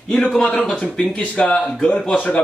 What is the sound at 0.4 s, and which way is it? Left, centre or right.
Speech, left.